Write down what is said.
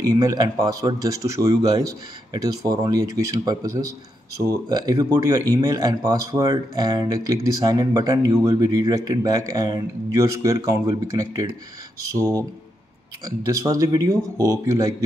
Email and password just to show you guys, it is for only educational purposes. So if you put your email and password and click the sign in button, you will be redirected back and your Square account will be connected. So this was the video. Hope you liked.